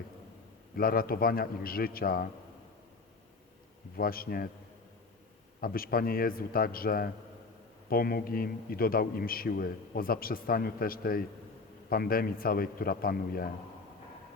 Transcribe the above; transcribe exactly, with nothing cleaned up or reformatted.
Dla ratowania ich życia, właśnie abyś, Panie Jezu, także pomógł im i dodał im siły o zaprzestaniu też tej pandemii całej, która panuje.